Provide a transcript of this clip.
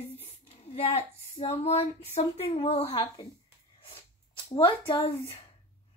That something will happen. What does